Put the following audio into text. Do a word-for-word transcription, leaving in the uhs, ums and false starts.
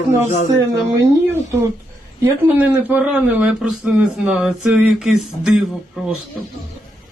На все на мені тут. Як мене не поранило, я просто не знаю. Це якесь диво просто.